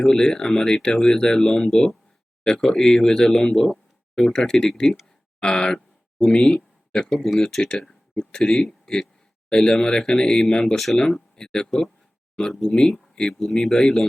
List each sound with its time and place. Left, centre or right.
0.0 s a man's voice: centre
5.4 s a sound: centre
7.1 s speech: centre
7.3 s speech: centre